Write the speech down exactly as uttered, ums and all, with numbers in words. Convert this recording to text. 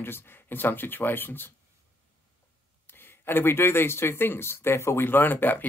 In some situations. And if we do these two things, therefore we learn about people.